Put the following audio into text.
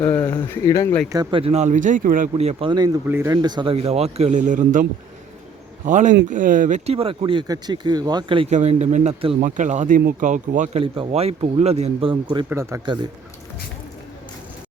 இடங்களை கைப்பற்றினால் விஜய்க்கு விழக்கூடிய 15.2% வாக்குகளிலிருந்தும் வெற்றி பெறக்கூடிய கட்சிக்கு வாக்களிக்க வேண்டும் எண்ணத்தில் மக்கள் அதிமுகவுக்கு வாக்களிப்ப வாய்ப்பு உள்ளது என்பதும் குறிப்பிடத்தக்கது.